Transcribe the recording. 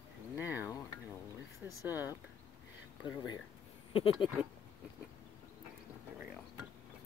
And now I'm going to lift this up, put it over here. There we go.